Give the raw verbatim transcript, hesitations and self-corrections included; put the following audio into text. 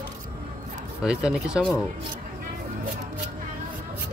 Palitan ni kisa mo.